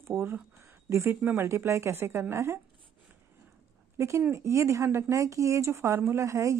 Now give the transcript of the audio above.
4 digit में multiply कैसे करना है। लेकिन ये ध्यान रखना है कि ये जो फार्मूला है।